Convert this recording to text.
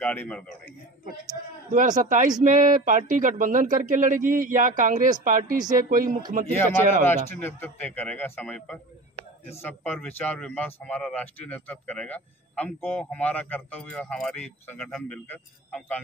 गाड़ी में दौड़ेंगे। 2027 में पार्टी गठबंधन करके लड़ेगी या कांग्रेस पार्टी से कोई मुख्यमंत्री का चेहरा होगा? राष्ट्रीय नेतृत्व तय करेगा समय पर, इस सब पर विचार विमर्श हमारा राष्ट्रीय नेतृत्व करेगा। हमको हमारा कर्तव्य, हमारी संगठन मिलकर हम।